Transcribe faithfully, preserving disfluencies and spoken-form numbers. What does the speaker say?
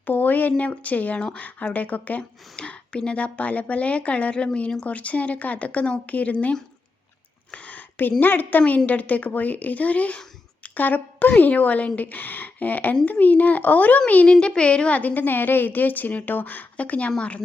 പോയി തന്നെ ചെയ്യണം അവിടേക്കൊക്കെ. പിന്നെ ഇതാ പല പല കളറിലെ മീനും കുറച്ച് നേരമൊക്കെ അതൊക്കെ നോക്കിയിരുന്ന് പിന്നെ അടുത്ത മീനിന്റെ അടുത്തേക്ക് പോയി. ഇതൊരു കറുപ്പ് മീൻ പോലെ ഉണ്ട്. എന്ത് മീനാ? ഓരോ മീനിന്റെ പേരും അതിന്റെ നേരെ എഴുതി വെച്ചിന് കേട്ടോ. അതൊക്കെ ഞാൻ മറന്നു.